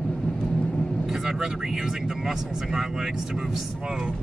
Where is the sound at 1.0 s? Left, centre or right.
Centre.